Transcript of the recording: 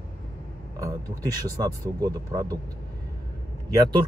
2016 года продукт. Я только